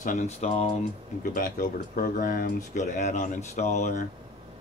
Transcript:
Uninstalled, and go back over to programs, go to add-on installer.